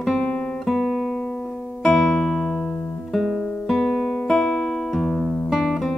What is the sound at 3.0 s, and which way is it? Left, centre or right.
Guitar, centre.